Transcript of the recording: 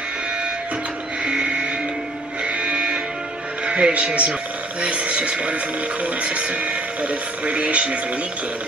Radiation is not. This is just water from the coolant system. But if radiation is leaking,